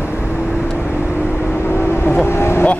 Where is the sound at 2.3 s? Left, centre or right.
Left.